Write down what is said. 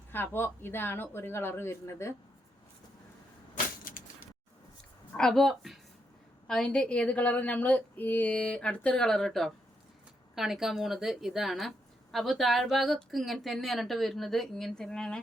അപ്പോൾ ഇതാണ് ഒരു കളറ് വരുന്നത്. അപ്പോൾ അതിന്റെ ഏത് കളറ് നമ്മൾ ഈ അടുത്തൊരു കളർ കേട്ടോ കാണിക്കാൻ പോണത് ഇതാണ്. അപ്പോൾ താഴ്ഭാഗമൊക്കെ ഇങ്ങനെ തന്നെയാണ് കേട്ടോ വരുന്നത്, ഇങ്ങനെ തന്നെയാണ്.